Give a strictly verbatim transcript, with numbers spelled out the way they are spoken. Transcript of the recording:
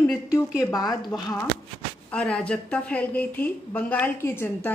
मृत्यु के बाद वहाँ अराजकता फैल गई थी। बंगाल की जनता।